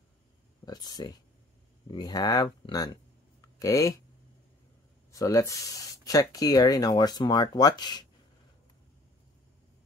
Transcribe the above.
Let's see. We have none. Okay. So let's check here in our smartwatch.